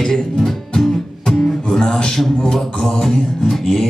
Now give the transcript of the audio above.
В нашем вагоне.